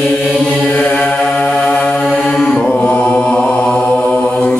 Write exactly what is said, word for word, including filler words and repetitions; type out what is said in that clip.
念。